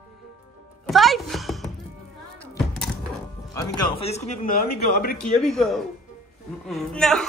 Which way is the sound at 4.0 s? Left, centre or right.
Centre.